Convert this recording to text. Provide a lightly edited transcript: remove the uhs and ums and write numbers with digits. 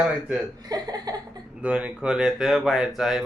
करायचं. दोन्ही खोल्या तर बाहेरचं आहे.